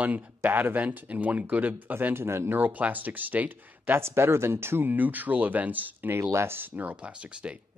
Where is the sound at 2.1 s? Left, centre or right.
Right.